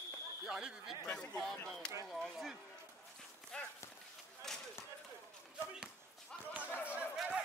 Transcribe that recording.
Yeah, I need to be no wahala.